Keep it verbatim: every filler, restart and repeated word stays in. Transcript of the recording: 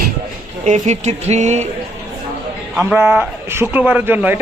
A fifty three আমরা শুক্রবারের জন্য এটা।